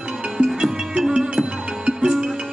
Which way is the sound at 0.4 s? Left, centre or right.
Centre.